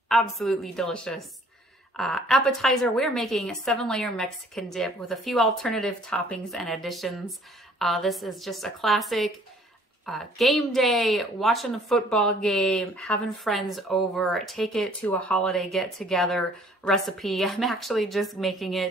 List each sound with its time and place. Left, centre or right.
0.1 s speech: centre